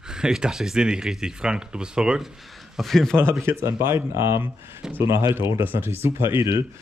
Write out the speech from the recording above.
Ich dachte, ich sehe nicht richtig. Frank, du bist verrückt. Auf jeden Fall habe ich jetzt an beiden Armen so eine Halterung. Das ist natürlich super edel.